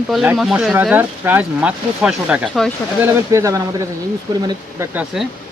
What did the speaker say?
Light moisturiser, price মাত্র 600 টাকা। 600 টাকা। অ্যাভেলেবেল পেয়ে যাবেন আমাদের কাছে, হিউজ পরিমাণে প্রোডাক্ট আছে।